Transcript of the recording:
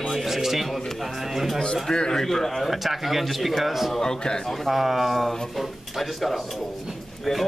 16. Spirit Reaper. Attack again just because. Okay. I just got out of school.